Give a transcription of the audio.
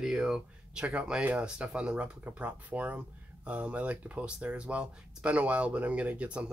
Video. Check out my stuff on the Replica Prop Forum. I like to post there as well. It's been a while, but I'm going to get something.